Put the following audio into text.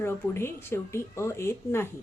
र पुढे शेवटी अ येत नाही.